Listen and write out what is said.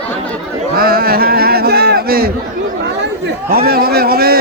হ্যাঁ হ্যাঁ হ্যাঁ হ্যাঁ, হবে হবে হবে হবে হবে।